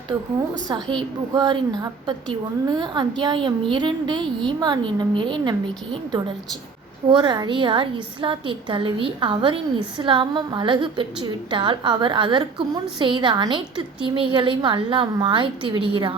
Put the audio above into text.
சஹீஹ் புகாரி 41, அத்தியாயம் 2, ஈமான் என்னும் இறை நம்பிக்கையின் தொடர்ச்சி. ஓர் அடியார் இஸ்லாத்தைத் தழுவி அவரின் இஸ்லாமும் அழகு பெற்றுவிட்டால் அவர் அதற்கு முன் செய்த அனைத்து தீமைகளையும் அல்லாஹ் மாய்த்து விடுகிறான்.